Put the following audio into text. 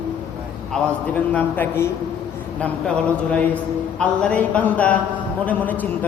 আওয়াজ দিবেন, নামটা কি? নামটা হলো জুরাইজ। আল্লাহর এই বান্দা মনে মনে চিন্তা